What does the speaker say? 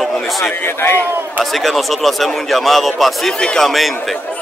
Municipio. Así que nosotros hacemos un llamado pacíficamente.